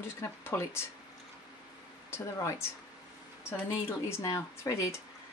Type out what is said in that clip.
I'm just going to pull it to the right. So the needle is now threaded.